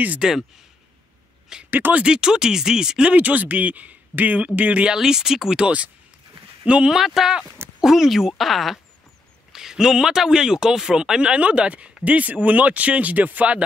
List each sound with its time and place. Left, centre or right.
0.2 s speech: centre
1.7 s speech: right
2.0 s speech: right
3.2 s speech: right
4.4 s speech: right
4.9 s speech: centre
6.6 s speech: right
6.9 s speech: centre
7.2 s speech: right
8.4 s speech: centre
9.5 s a sound: centre
10.1 s speech: centre
11.4 s speech: right
12.0 s speech: right